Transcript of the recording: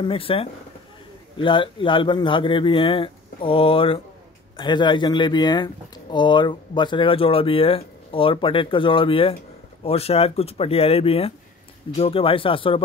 Mix हैं, लालबंद घाघरे भी हैं और हैदराई जंगले भी हैं और बसरे का जोड़ा भी है और पटेत का जोड़ा भी है और शायद कुछ पटियाले भी हैं, जो कि भाई 700 रुपये।